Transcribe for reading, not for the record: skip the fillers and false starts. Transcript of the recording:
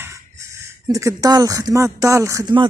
عندك الدار الخدمة الدار الخدمة.